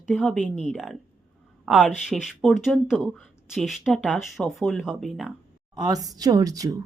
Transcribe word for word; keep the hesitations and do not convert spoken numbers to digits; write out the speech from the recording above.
হবে নীরার, আর শেষ পর্যন্ত চেষ্টাটা সফল হবে না। আশ্চর্য!